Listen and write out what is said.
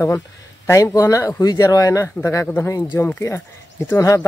ᱛᱟᱵᱚᱱ ᱴᱟᱭᱤᱢ ᱠᱚᱦᱚᱸ ᱱᱟᱜ ᱦᱩᱭ ᱡᱟᱨᱣᱟᱭᱮᱱᱟ, ᱫᱟᱠᱟ ᱠᱚᱫᱚ ᱱᱟᱜ ᱤᱧ ᱡᱚᱢ ᱠᱮᱜᱼᱟ᱾ ᱱᱤᱛᱚᱜ ᱱᱟᱦᱟᱜ।